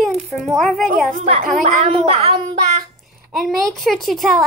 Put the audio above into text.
Tuned for more videos that are coming on the way. And make sure to tell